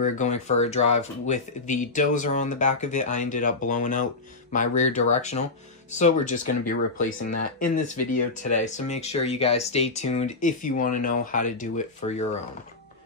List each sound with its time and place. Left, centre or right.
0.0 s speech: left